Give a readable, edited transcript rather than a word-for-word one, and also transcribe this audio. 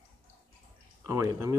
Oh wait, let me